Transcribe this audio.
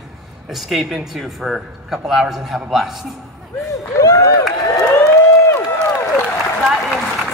Escape into for a couple hours and have a blast. That is